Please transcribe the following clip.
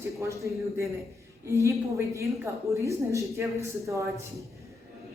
Кожної людини, її поведінка у різних життєвих ситуаціях.